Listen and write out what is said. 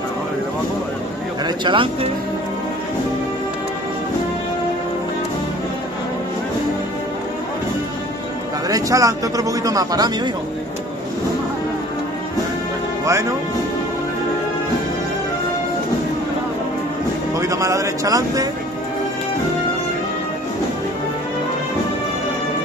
Derecha adelante. La derecha adelante, otro poquito más, para mí, hijo. Bueno. Un poquito más la derecha adelante.